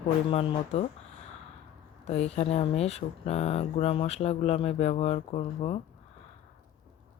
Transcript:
পরিমাণ মতো। তো এখানে আমি শুকনা গুঁড়া মশলাগুলো আমি ব্যবহার করব।